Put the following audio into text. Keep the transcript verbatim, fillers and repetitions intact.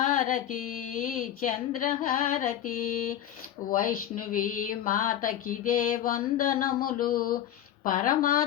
హారతి చంద్రహారతి వైష్ణవి మాతకిదే వందనములు. పరమా.